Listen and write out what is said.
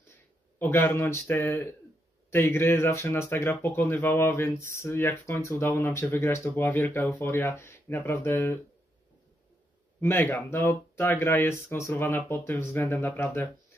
ogarnąć tej gry, zawsze nas ta gra pokonywała, więc jak w końcu udało nam się wygrać, to była wielka euforia i naprawdę mega. No, ta gra jest skonstruowana pod tym względem naprawdę.